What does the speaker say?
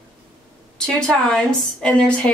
2 times, and there's hair.